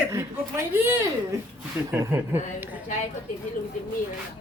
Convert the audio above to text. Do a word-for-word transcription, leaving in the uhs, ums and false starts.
ผิดกฎหมายดิ ไม่ใช่เขาติดให้ลุงจิมมี่แล้ว